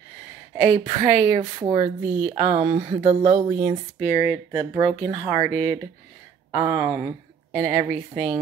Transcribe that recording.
A prayer for the lowly in spirit, the brokenhearted, and everything.